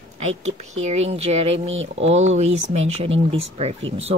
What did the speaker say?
I keep hearing Jeremy always mentioning this perfume. So